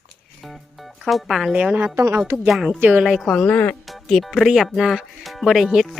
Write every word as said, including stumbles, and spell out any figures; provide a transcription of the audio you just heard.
เข้าป่าแล้วนะคะ ต้องเอาทุกอย่างเจออะไรขวางหน้า เก็บเรียบนะบ่ได้เฮ็ด